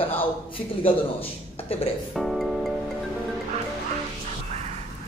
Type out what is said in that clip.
Canal, fique ligado a nós. Até breve.